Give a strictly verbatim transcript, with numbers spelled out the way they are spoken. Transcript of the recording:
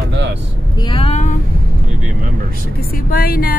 Us. Yeah. We'd be members. Okay, say bye na.